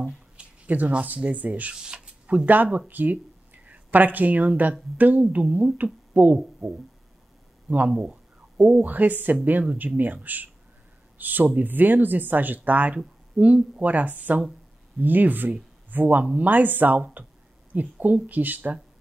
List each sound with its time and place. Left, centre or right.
0.7 s speech: right
1.8 s speech: centre
2.2 s speech: right
6.6 s a sound: centre
7.7 s speech: right